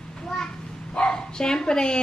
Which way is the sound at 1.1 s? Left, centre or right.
Centre.